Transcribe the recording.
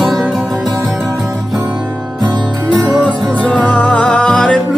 Chi può sposare.